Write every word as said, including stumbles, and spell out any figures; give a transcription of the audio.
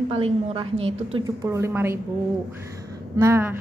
Paling murahnya itu tujuh puluh lima ribu. Nah,